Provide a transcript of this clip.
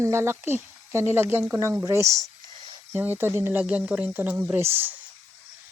Lalaki. Kaya nilagyan ko ng brace. Yung ito, dinilagyan ko rin to ng brace.